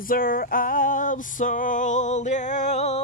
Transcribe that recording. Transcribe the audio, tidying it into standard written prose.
Of soldier.